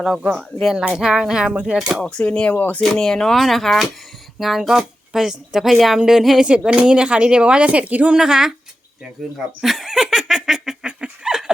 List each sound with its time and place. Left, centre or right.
0.6 s a woman's voice: centre
2.0 s speech: centre
2.5 s speech: left
2.8 s a woman's voice: centre
6.7 s speech: centre
8.1 s a woman's voice: centre
9.6 s a sound: centre